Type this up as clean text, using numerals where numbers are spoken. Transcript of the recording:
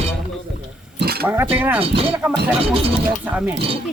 Mga kaTechRam, pinakamasarap po sinigang sa amin.